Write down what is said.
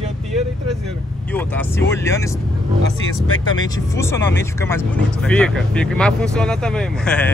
Dianteira e traseira. E outra, assim, olhando assim, aspectamente, funcionalmente fica mais bonito, né, cara? Fica, fica. Mas funciona também, mano. É.